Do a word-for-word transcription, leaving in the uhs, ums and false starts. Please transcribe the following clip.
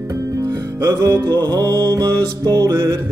of Oklahoma's folded.